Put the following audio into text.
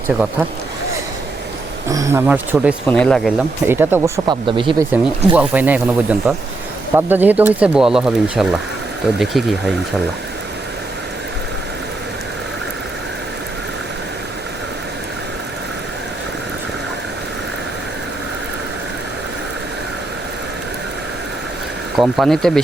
হচ্ছে কথা। আমার ছোটো স্পুনে লাগাইলাম, এটা তো অবশ্য পাবদা বেশি পাইছি আমি, বোয়াল পাই না এখনো পর্যন্ত। পাবদা যেহেতু হয়েছে বোয়ালও হবে ইনশাল্লাহ। তো দেখি কি হয় ইনশাল্লাহ। কোম্পানিতে।